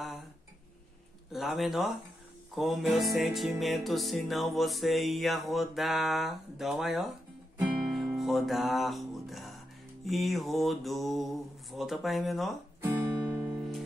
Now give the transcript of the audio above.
Lá menor. Com meu sentimento, senão você ia rodar. Dó maior. Rodar, rodar e rodou. Volta para Ré menor.